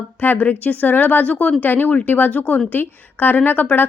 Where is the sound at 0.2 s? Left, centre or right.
Left.